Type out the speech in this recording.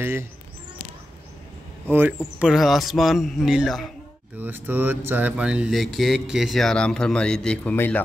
और ऊपर आसमान नीला। दोस्तों चाय पानी लेके कैसे आराम फरमा रही देखो महिला।